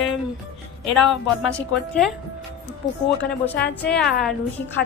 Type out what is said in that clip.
এরা বদমাশি করছে। পুকু এখানে বসে আছে আর রুহি।